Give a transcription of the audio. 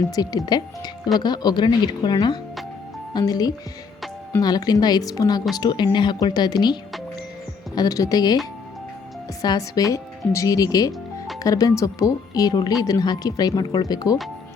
ನೆನೆಸಿಟ್ಟಿದ್ದೆ. ಇವಾಗ ಒಗ್ಗರಣೆಗೆ ಇಟ್ಕೊಳ್ಳೋಣ. ನಾನಿಲ್ಲಿ 4ರಿಂದ 5 ಸ್ಪೂನ್ ಆಗುವಷ್ಟು ಎಣ್ಣೆ ಹಾಕ್ಕೊಳ್ತಾ ಇದ್ದೀನಿ. ಅದರ ಜೊತೆಗೆ ಸಾಸಿವೆ, ಜೀರಿಗೆ, ಕರ್ಬೇವಿನ ಸೊಪ್ಪು, ಈರುಳ್ಳಿ ಇದನ್ನು ಹಾಕಿ ಫ್ರೈ ಮಾಡ್ಕೊಳ್ಬೇಕು.